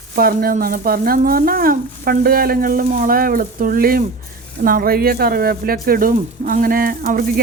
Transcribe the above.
പറഞ്ഞു തന്നാണ്. പറഞ്ഞു തന്നു പറഞ്ഞാൽ പണ്ട് കാലങ്ങളിൽ മോളെ വെളുത്തുള്ളിയും നിറയെ കറിവേപ്പിലൊക്കെ ഇടും. അങ്ങനെ അവർക്ക്.